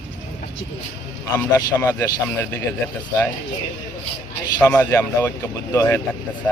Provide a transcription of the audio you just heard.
আমরা সমাজের সামনের দিকে যেতে চাই, সমাজে আমরা ঐক্যবদ্ধ হয়ে থাকতে চাই।